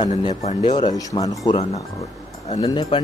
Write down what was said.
अनन्या पांडे और आयुष्मान खुराना। अनन्या पांडे।